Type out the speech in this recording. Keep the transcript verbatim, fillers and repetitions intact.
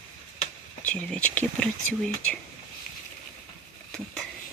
Черв'ячки працюють. Тут.